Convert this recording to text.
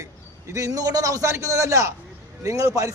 ഇത് ഇന്ന് കൊണ്ടൊന്നും അവസാനിക്കുന്നതല്ല. നിങ്ങൾ.